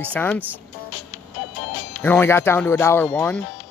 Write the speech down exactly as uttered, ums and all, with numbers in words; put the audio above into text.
cents. It only got down to a dollar one.